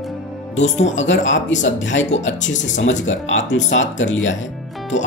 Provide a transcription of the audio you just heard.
दोस्तों, अगर आप इस अध्याय को अच्छे से समझकर आत्मसात कर लिया है तो।